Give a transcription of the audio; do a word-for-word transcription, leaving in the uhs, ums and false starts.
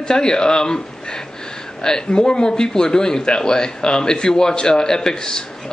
Tell you, um, I, more and more people are doing it that way. Um, if you watch uh, Epic's.